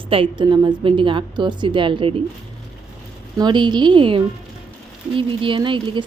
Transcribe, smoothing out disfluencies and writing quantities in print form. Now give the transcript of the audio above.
ಇಷ್ಟ ಇತ್ತು ನಮ್ಮ ಹಸ್ಬೆಂಡಿಗೆ, ಹಾಕಿ ತೋರಿಸಿದ್ದೆ ಆಲ್ರೆಡಿ. ನೋಡಿ, ಇಲ್ಲಿ ಈ ವಿಡಿಯೋನ ಇಲ್ಲಿಗೆ.